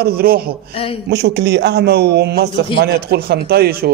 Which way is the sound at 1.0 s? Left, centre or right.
Right.